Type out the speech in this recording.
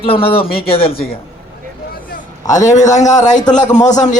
ఎట్లా ఉన్నదో మీకే తెలుసు. ఇక అదేవిధంగా రైతులకు మోసం.